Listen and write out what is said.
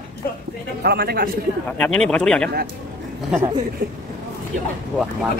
Kalau mancing Pak. Niatnya ini bukan curian kan? Wah, mantap.